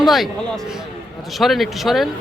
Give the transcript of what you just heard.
ভাই? আচ্ছা সরেন একটু সরেন।